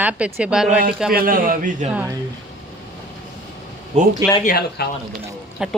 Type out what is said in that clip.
આપે છે બાલવાટિકામાં. ભૂખ લાગી, હાલો ખાવાનું બનાવો. આ.